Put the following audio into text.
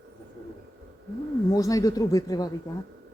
Можна й до труби приварити, ага.